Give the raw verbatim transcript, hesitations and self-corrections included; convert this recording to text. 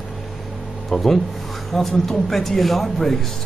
Pardon? Laten we een Tom Petty en de Heartbreakers.